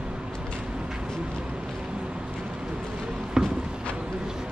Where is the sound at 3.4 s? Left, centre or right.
Centre.